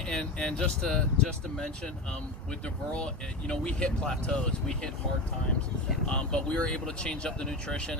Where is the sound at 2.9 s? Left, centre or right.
Centre.